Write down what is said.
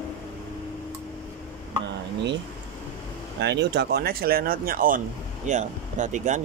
Nah, ini udah connect, solenoidnya on. Ya, perhatikan.